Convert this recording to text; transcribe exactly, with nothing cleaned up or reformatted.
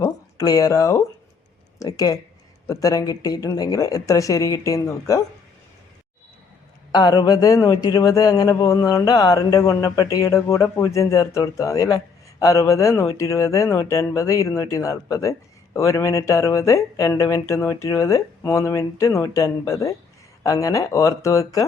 അപ്പോൾ ക്ലിയർ ആവും. ഓക്കെ, ഉത്തരം കിട്ടിയിട്ടുണ്ടെങ്കിൽ എത്ര ശരി കിട്ടിയെന്ന് നോക്കുക. അറുപത് നൂറ്റി ഇരുപത് അങ്ങനെ പോകുന്നതുകൊണ്ട് ആറിന്റെ ഗുണനപ്പട്ടികയുടെ കൂടെ പൂജ്യം ചേർത്ത് കൊടുത്താൽ മതി അല്ലേ. അറുപത് നൂറ്റി ഇരുപത് നൂറ്റൻപത് ഇരുന്നൂറ്റി നാൽപ്പത്. ഒരു മിനിറ്റ് അറുപത്, രണ്ട് മിനിറ്റ് നൂറ്റി ഇരുപത്, മൂന്ന് മിനിറ്റ് നൂറ്റൻപത്. അങ്ങനെ ഓർത്ത് വെക്കുക.